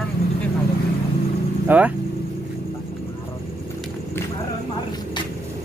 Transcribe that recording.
Apa?